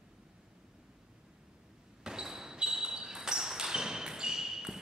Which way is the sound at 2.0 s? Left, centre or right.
Centre.